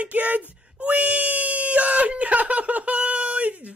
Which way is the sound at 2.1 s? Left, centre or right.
Right.